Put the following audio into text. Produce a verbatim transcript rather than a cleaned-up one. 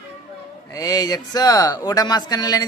এই দেখছো, ওটা মাঝখানে লাইনে।